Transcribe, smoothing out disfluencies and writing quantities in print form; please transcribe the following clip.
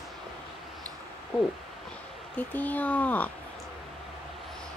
哦，弟弟哦。